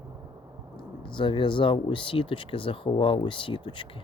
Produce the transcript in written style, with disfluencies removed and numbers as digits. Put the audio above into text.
Зав'язав у сіточки, заховав у сіточки.